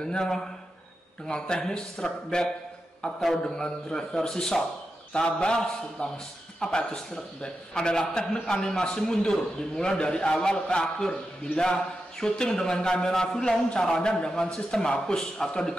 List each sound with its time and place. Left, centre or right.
0.0 s a man's voice: centre